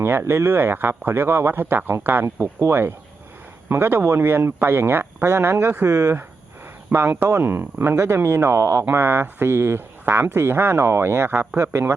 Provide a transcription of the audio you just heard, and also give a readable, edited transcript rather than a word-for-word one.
เงี้ยเรื่อยๆครับเขาเรียกว่าวัฏจักรของการปลูกกล้วย มันก็จะวนเวียนไปอย่างเงี้ย เพราะฉะนั้นก็คือ บางต้นมันก็จะมีหน่อออกมา4 3 4 5หน่ออย่างเงี้ยครับเพื่อเป็นวั